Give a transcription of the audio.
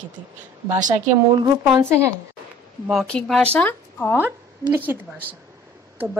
भाषा के मूल रूप कौन से हैं? मौखिक भाषा और लिखित भाषा। तो।